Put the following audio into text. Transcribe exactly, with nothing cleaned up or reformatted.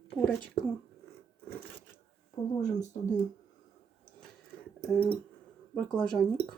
Курочку. Положимо сюди е, баклажанник.